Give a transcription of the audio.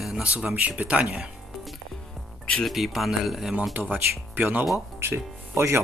Nasuwa mi się pytanie, czy lepiej panel montować pionowo, czy poziomo?